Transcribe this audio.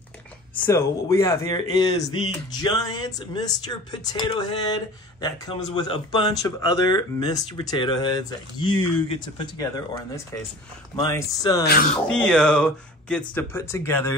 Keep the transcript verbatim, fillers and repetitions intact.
So what we have here is the giant Mister Potato Head that comes with a bunch of other Mister Potato Heads that you get to put together, or in this case, my son Theo gets to put together.